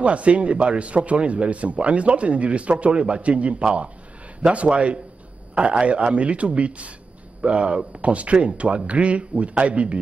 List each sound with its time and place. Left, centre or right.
0.0 s a man's voice: right